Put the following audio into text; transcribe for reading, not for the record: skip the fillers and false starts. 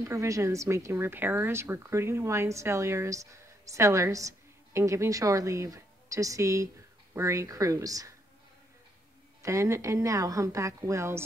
Provisions, making repairers, recruiting Hawaiian sailors, and giving shore leave to sea-weary crews. Then and now, humpback whales.